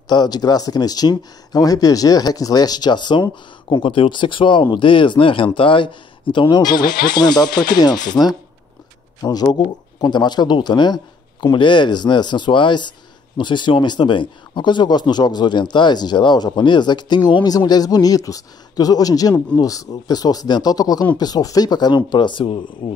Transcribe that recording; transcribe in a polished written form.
Tá de graça aqui na Steam. É um RPG, hack and slash de ação, com conteúdo sexual, nudez, né, hentai. Então não é um jogo recomendado para crianças, né? É um jogo com temática adulta, né? Com mulheres, né, sensuais, não sei se homens também. Uma coisa que eu gosto nos jogos orientais, em geral, japoneses, é que tem homens e mulheres bonitos. Porque hoje em dia, o pessoal ocidental está colocando um pessoal feio pra caramba para ser o